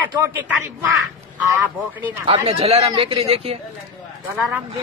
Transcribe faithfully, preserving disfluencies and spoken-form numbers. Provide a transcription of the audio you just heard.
ચોટી તારી માં આ ભોકડી ના. आपने जलाराम बेकरी देखी है? જલારામ.